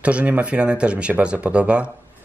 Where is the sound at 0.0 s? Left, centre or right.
Centre.